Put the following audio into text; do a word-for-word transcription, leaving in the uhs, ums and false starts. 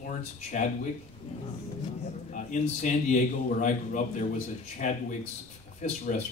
Lawrence Chadwick. Uh, in San Diego, where I grew up, there was a Chadwick's Fish Restaurant.